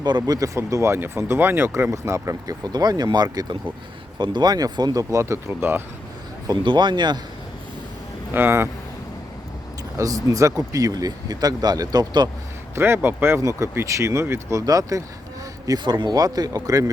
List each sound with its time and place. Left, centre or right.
0.2 s speech: right
1.9 s speech: right
2.7 s speech: right
5.1 s speech: right
6.5 s speech: right
8.3 s speech: right
10.0 s speech: right
12.7 s speech: right
13.4 s speech: right
14.6 s speech: right
15.8 s speech: right